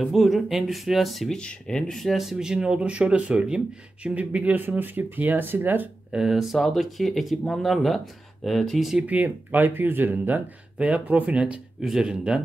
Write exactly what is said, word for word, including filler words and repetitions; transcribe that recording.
Bu ürün endüstriyel switch. Endüstriyel switch'in ne olduğunu şöyle söyleyeyim. Şimdi biliyorsunuz ki P L C'ler e, sahadaki ekipmanlarla e, T C P I P üzerinden veya Profinet üzerinden.